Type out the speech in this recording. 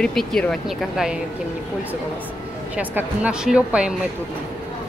Репетировать никогда я этим не пользовалась. Сейчас как нашлепаем мы тут.